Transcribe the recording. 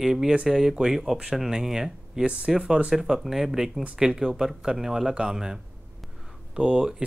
ABS या ये कोई ऑप्शन नहीं है, ये सिर्फ और सिर्फ अपने ब्रेकिंग स्किल के ऊपर करने वाला काम है। तो।